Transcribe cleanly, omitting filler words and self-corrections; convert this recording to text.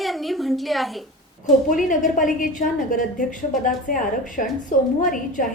यांनी म्हटले आहे. खोपोली नगरपालिकेच्या नगराध्यक्षपदाचे आरक्षण सोमवारी जाहीर.